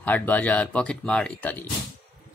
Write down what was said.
হাটবাজার, পকেটমার ইত্যাদি।